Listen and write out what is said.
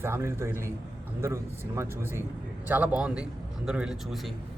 ఫ్యామిలీలతో వెళ్ళి అందరూ సినిమా చూసి చాలా బాగుంది. అందరూ వెళ్ళి చూసి.